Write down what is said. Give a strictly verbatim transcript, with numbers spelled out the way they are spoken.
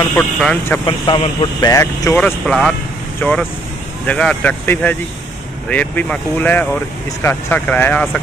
Foot front, छप्पन सतावन foot back, चौरस प्लाट, चौरस जगह अट्रैक्टिव है जी। रेट भी माकूल है और इसका अच्छा किराया आ सकता।